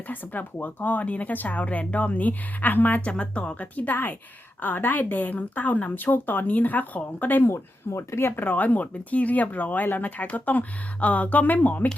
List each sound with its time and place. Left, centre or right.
0.1 s speech: left
3.0 s a woman's voice: left
7.9 s speech: left
8.2 s speech: left